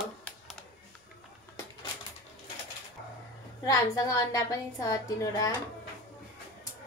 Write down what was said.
र हामीसँग अन्डा पनि छ 3वटा।